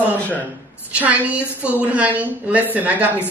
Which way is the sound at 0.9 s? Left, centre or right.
Centre.